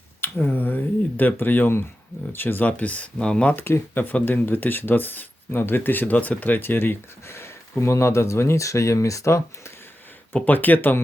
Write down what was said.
Йде прийом чи запись на матки F1 2020, на 2023 рік. Кому треба, дзвоніть, ще є міста. По пакетам.